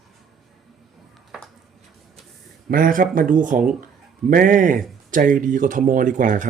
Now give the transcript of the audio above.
มาครับมาดูของแม่ใจดีกทมดีกว่าครับ